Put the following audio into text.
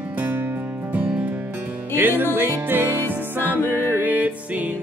In the late days of summer, it seemed.